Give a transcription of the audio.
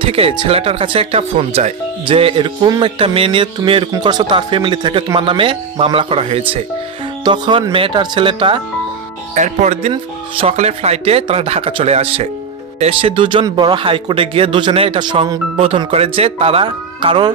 থেকে ছেলেটার কাছে একটা ফোন যায় যে এরকম একটা মেয়ে নিয়ে তুমি এরকম করছো, তার ফ্যামিলি থেকে তোমার নামে মামলা করা হয়েছে। তখন মেয়েটার ছেলেটা এরপর দিন সকালের ফ্লাইটে তারা ঢাকা চলে আসে। এসে দুজন বড় হাইকোর্টে গিয়ে দুজনে এটা সংবোধন করে যে তারা কারো।